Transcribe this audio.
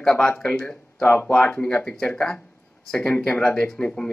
का बात कर ले तो आपको 8 मेगापिक्सल का सेकंड कैमरा देखने को।